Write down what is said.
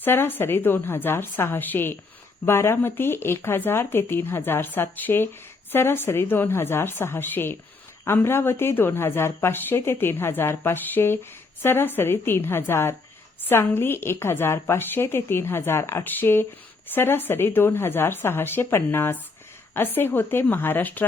सरासरी 2600. बारामती 1000 ते 3700, सरासरी 2600. अमरावती 2500 ते 3500, सरासरी 3000. सांगली 1500 ते 3800, सरासरी 2650. असे होते महाराष्ट्र.